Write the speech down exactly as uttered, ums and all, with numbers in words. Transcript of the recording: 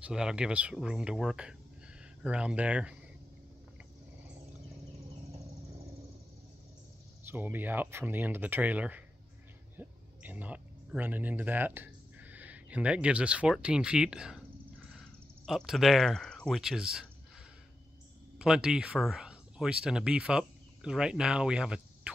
So that'll give us room to work around there. So we'll be out from the end of the trailer and not running into that. And that gives us fourteen feet up to there, which is plenty for hoisting a beef up. Right now we have a